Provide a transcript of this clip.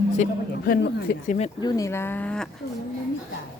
สิเพิ่นสิแม่นอยู่นี่ล่ะ